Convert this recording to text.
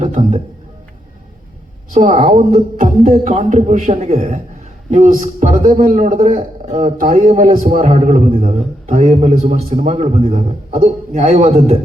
ತಂದೆ. ಸೊ ಆ ಒಂದು ತಂದೆ ಕಾಂಟ್ರಿಬ್ಯೂಷನ್ಗೆ ನೀವು ಸ್ಪರ್ಧೆ ಮೇಲೆ ನೋಡಿದ್ರೆ ತಾಯಿಯ ಮೇಲೆ ಸುಮಾರು ಹಾಡುಗಳು ಬಂದಿದ್ದಾವೆ, ತಾಯಿಯ ಮೇಲೆ ಸುಮಾರು ಸಿನಿಮಾಗಳು ಬಂದಿದ್ದಾವೆ. ಅದು ನ್ಯಾಯವಾದದ್ದೇ.